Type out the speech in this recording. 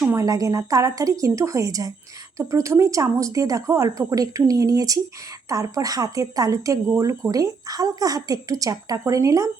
সময় লাগে না, তাড়াতাড়ি কিন্তু হয়ে যায়। তো প্রথমেই চামচ দিয়ে দেখো অল্প করে একটু নিয়ে নিয়েছি, তারপর হাতের তালুতে গোল করে হালকা হাতে একটু চ্যাপটা করে নিলাম।